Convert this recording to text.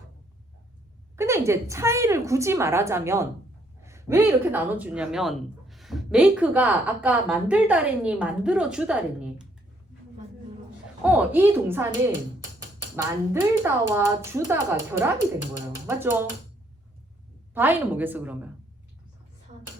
근데 이제 차이를 굳이 말하자면 왜 이렇게 나눠주냐면 make가 아까 만들다랬니, 만들어주다랬니? 만들어. 이 동사는 만들다와 주다가 결합이 된 거예요. 맞죠? buy는 뭐겠어, 그러면? 사다.